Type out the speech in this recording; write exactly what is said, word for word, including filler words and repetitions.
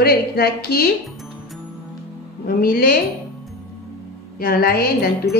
Murid lelaki memilih yang lain dan tulis.